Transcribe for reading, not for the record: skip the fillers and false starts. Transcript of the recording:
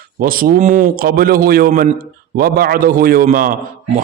വസൂമു ഖബ്ലഹു യൗമൻ വബഅദഹു യൗമ.